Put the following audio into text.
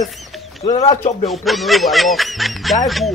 So that chop the opponent over lost. Die go.